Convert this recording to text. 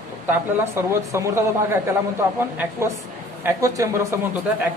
तर आपल्याला सर्व समोरचा जो भाग आहे त्याला म्हणतो आपण ॲक्वस चेंबर असं म्हणतो. त्या.